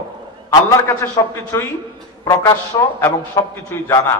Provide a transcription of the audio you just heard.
আল্লাহর কাছে সবকিছুই প্রকাশ্য এবং সবকিছুই জানা।